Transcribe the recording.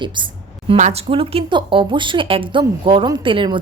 Tips, মাছগুলো কিন্তু অবশ্যই একদম গরম তেলের মধ্যে।